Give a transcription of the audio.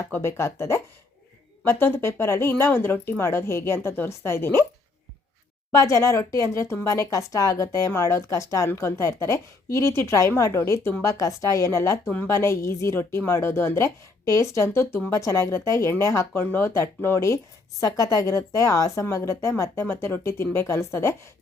ಹಾಕ್ಕೋಬೇಕಾಗ್ತದೆ. ಮತ್ತೊಂದು ಪೇಪರಲ್ಲಿ ಇನ್ನೂ ಒಂದು ರೊಟ್ಟಿ ಮಾಡೋದು ಹೇಗೆ ಅಂತ ತೋರಿಸ್ತಾ ಇದ್ದೀನಿ. ತುಂಬ ಜನ ರೊಟ್ಟಿ ಅಂದರೆ ತುಂಬಾ ಕಷ್ಟ ಆಗುತ್ತೆ, ಮಾಡೋದು ಕಷ್ಟ ಅನ್ಕೊತಾ ಇರ್ತಾರೆ. ಈ ರೀತಿ ಟ್ರೈ ಮಾಡಿ ನೋಡಿ, ತುಂಬ ಕಷ್ಟ ಏನಲ್ಲ, ತುಂಬಾ ಈಸಿ ರೊಟ್ಟಿ ಮಾಡೋದು ಅಂದರೆ. ಟೇಸ್ಟ್ ಅಂತೂ ತುಂಬ ಚೆನ್ನಾಗಿರುತ್ತೆ. ಎಣ್ಣೆ ಹಾಕ್ಕೊಂಡು ತಟ್ಟು ನೋಡಿ, ಸಖತ್ತಾಗಿರುತ್ತೆ, ಆಸಮಾಗಿರುತ್ತೆ. ಮತ್ತೆ ಮತ್ತೆ ರೊಟ್ಟಿ ತಿನ್ಬೇಕು ಅನಿಸ್ತದೆ.